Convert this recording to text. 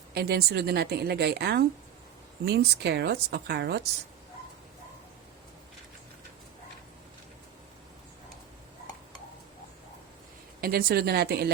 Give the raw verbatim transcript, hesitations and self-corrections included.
And then sunod na natin ilagay ang minced carrots o carrots. And then sunod na natin ilagay